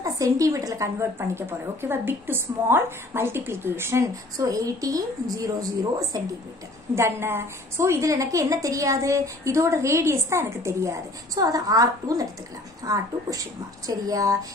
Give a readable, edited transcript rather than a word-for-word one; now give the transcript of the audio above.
நான் சென்டிமீட்டர்ல கன்வெர்ட் பண்ணிக்க போறேன். ஓகேவா? Big to small multiplication. So 1800 centimetre done. So இதுல எனக்கு என்ன தெரியாது? இதோட ரேடியஸ் தான் எனக்கு தெரியாது. ஸோ அதை R2ன்னு எடுத்துக்கலாம். R2 question mark. சரியா?